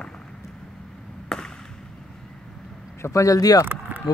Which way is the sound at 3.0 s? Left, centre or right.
Left.